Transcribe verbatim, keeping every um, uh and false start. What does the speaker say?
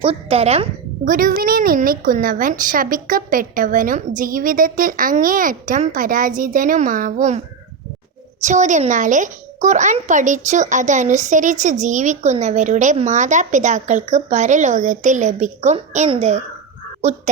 ഉത്തരം: ഗുരുവിനെ നിന്ദിക്കുന്നവൻ ശപിക്കപ്പെട്ടവനും ജീവിതത്തിൽ അങ്ങേയറ്റം പരാജിതനുമാവും. ചോദ്യം നാല്. ഖുർആൻ പഠിച്ചു അതനുസരിച്ച് ജീവിക്കുന്നവരുടെ മാതാപിതാക്കൾക്ക് പരലോകത്ത് ലഭിക്കും എന്ത്? ഉത്തരം.